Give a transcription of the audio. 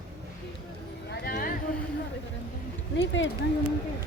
نہیں، بھیج داں گے اوہنوں، بھیج۔